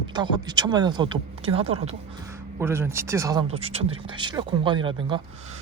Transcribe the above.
2천만 원 더 높긴 하더라도 오히려 저는 GT43 더 추천드립니다. 실내 공간이라든가.